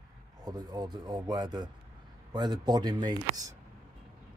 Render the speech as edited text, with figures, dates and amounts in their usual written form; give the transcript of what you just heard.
Or where the body meets.